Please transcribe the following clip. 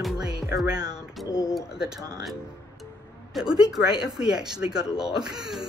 Around all the time. It would be great if we actually got along.